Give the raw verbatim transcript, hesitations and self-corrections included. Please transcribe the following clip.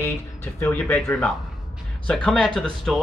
To fill your bedroom up. So come out to the store.